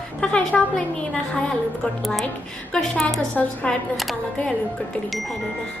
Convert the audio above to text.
ถ้าใครชอบเพลงนี้นะคะ อย่าลืมกดไลค์ กดแชร์ กด subscribe นะคะ แล้วก็อย่าลืมกดกระดิ่งให้แพรด้วยนะคะ